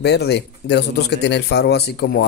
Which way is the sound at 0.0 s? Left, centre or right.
Left.